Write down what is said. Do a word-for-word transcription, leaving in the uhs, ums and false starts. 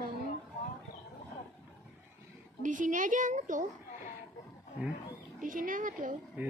Di sini aja hangat loh. Hmm? Di sini hangat loh. Iya.